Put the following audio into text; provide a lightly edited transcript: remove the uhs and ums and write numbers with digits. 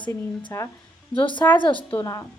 सुवासिनींचा जो साज असतो ना.